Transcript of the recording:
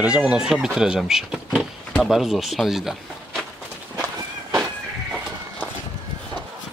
Vereceğim, ondan sonra bitireceğim işi. Haberiniz olsun. Hadi gidelim.